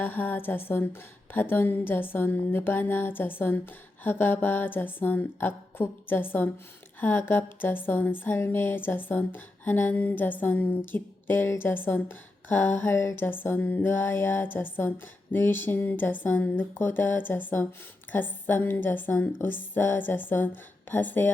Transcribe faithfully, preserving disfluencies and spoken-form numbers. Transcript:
자손, 파돈 자손, 느바나 자손, 하가바 자손, 아쿱 자손, 하갑 자손, 살메 자손, 하난 자손, 깃델 자손, 가할 자손, 느아야 자손, 느신 자손, 느코다 자손, 갓삼 자손, 웃사 자손, 파세아.